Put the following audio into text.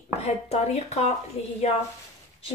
بهذه الطريقة اللي هي.